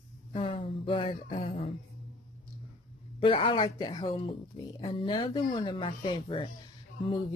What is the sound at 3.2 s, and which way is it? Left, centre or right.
Speech, left.